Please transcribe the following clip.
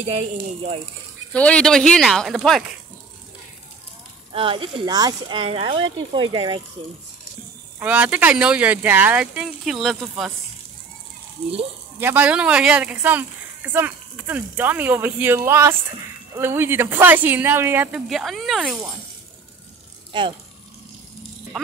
Daddy in New York. So what are you doing here now in the park? This is lost, and I was looking for directions. Well, I think I know your dad. I think he lives with us. Really? Yeah, but I don't know where he is. Cause some dummy over here lost Luigi the plushie, and now we have to get another one. Oh.